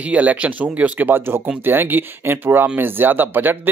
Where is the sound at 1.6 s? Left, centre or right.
Right.